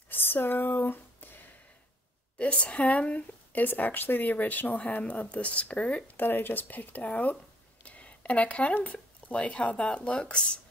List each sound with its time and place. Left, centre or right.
0.1 s a sound: left
2.3 s a woman's voice: left
3.6 s speech: left
6.1 s speech: left; by 10.6 s centre